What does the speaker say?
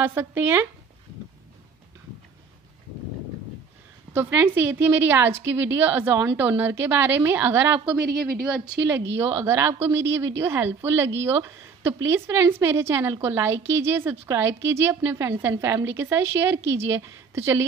सकते हैं। तो फ्रेंड्स ये थी मेरी आज की video ozone toner के बारे में। अगर आपको मेरी ये वीडियो अच्छी लगी हो, अगर आपको मेरी ये वीडियो हेल्पफुल लगी हो तो प्लीज़ फ्रेंड्स मेरे चैनल को लाइक कीजिए, सब्सक्राइब कीजिए, अपने friends and family के साथ शेयर कीजिए। तो चलिए।